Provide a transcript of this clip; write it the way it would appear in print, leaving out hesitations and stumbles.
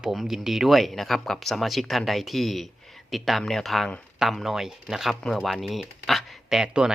ผมยินดีด้วยนะครับกับสมาชิกท่านใดที่ติดตามแนวทางตำนอยนะครับเมื่อวานนี้อ่ะแตกตัวไหน